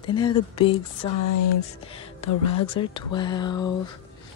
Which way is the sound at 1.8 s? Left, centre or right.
Centre.